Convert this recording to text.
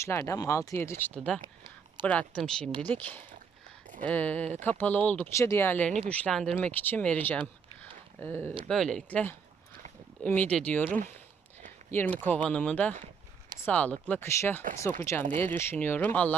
Ama 6-7 çıta da bıraktım şimdilik. Kapalı oldukça diğerlerini güçlendirmek için vereceğim. Böylelikle ümit ediyorum 20 kovanımı da sağlıkla kışa sokacağım diye düşünüyorum. Allah